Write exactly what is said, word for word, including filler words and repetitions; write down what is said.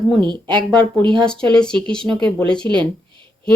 মুনি একবার পরিহাসচলে শ্রীকৃষ্ণকে বলেছিলেন, হে।